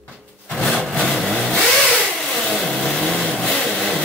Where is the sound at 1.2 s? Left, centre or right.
Centre.